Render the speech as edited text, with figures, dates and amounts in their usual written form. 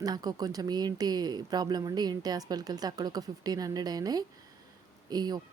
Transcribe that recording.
నాకు కొంచెం ENT problem ఉండి ఈఎన్టీ హాస్పిటల్కి వెళ్తే అక్కడ ఒక 1500 అయినాయి. ఈ.